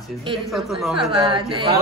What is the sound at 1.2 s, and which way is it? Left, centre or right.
Speech, centre.